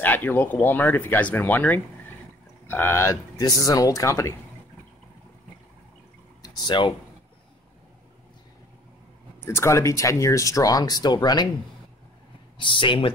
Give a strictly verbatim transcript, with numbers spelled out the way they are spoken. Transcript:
At your local Walmart, if you guys have been wondering. Uh, this is an old company. So it's gotta be ten years strong, still running. Same with